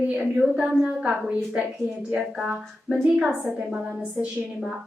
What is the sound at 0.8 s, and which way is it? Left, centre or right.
Speech, right.